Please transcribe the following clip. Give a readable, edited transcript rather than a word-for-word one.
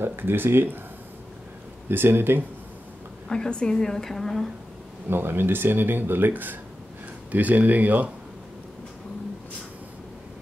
Do you see it? Do you see anything? I can't see anything on the camera. No, I mean, do you see anything? The legs? Do you see anything, y'all?